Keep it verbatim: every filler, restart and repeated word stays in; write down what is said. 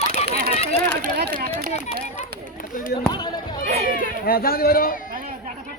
হ্যাঁ, জানা দিবে।